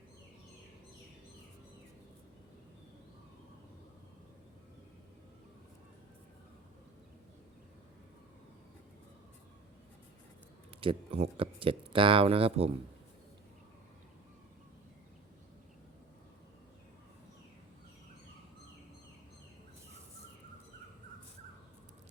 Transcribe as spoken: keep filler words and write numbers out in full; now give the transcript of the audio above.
เจ็ดหกกับเจ็ดเก้านะครับผม